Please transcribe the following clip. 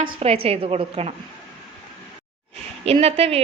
Spray ചെയ്ത് കൊടുക്കണം. ഇന്നത്തെ.